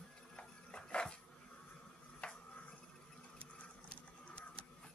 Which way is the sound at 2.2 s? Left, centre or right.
Centre.